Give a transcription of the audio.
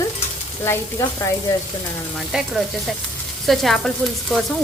లైట్గా ఫ్రై చేస్తున్నాను అనమాట. ఇక్కడ వచ్చేసరికి సో చేపల పులుసు కోసం.